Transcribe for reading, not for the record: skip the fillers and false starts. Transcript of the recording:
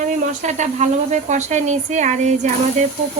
আমি মশলাটা ভালোভাবে কষায় নিয়েছি। আর এই যে আমাদের পোপো।